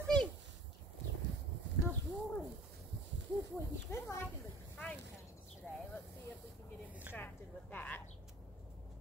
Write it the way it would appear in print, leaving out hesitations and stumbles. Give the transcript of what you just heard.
Good boy. Good boy. He's been liking the pine cones today. Let's see if we can get him distracted with that.